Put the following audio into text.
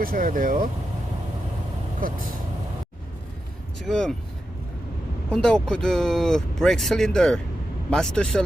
하셔야 돼요. 커트. 지금 혼다 어코드 브레이크 실린더 마스터.